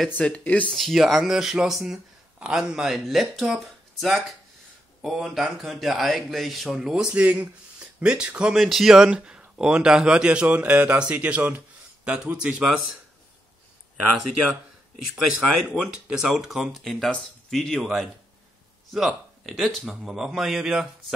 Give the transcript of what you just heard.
Headset ist hier angeschlossen an meinen Laptop. Zack. Und dann könnt ihr eigentlich schon loslegen mit Kommentieren. Und da hört ihr schon, da seht ihr schon, da tut sich was. Ja, seht ihr, ich spreche rein und der Sound kommt in das Video rein. So, Edit machen wir auch mal hier wieder.